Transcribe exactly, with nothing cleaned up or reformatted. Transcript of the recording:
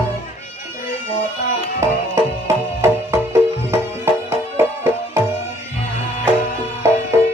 Trimo tak.